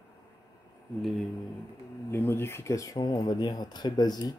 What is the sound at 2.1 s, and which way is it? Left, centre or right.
Speech, left.